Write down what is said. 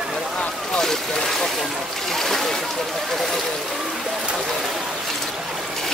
Mert arrébb kellett pakolni a cuccot, és akkor azért.